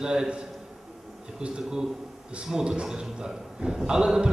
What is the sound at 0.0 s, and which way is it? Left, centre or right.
Speech, centre.